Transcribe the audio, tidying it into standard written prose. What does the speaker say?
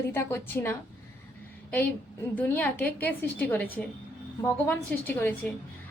করছি না। এই দুনিয়াকে কে সৃষ্টি করেছে? ভগবান সৃষ্টি করেছে।